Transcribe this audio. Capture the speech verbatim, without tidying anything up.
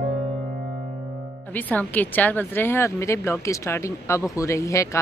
अभी शाम के चार बज रहे हैं और मेरे ब्लॉग की स्टार्टिंग अब हो रही है।